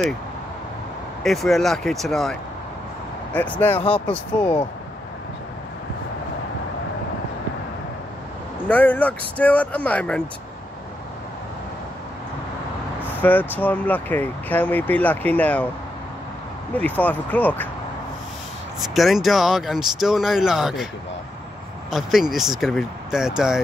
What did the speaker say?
If we're lucky tonight. It's now 4:30. No luck still at the moment. Third time lucky. Can we be lucky now? Nearly 5 o'clock. It's getting dark and still no luck. I think this is going to be their day.